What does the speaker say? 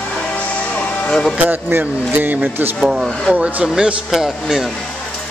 I have a Pac-Man game at this bar. Oh, it's a Miss Pac-Man.